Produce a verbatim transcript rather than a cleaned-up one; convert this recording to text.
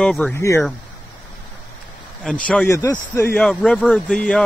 Over here and show you this, the uh, river, the uh,